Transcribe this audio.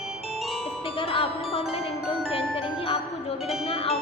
Speaker अपने phone में ringtone change करेंगे, आपको जो भी रखना है।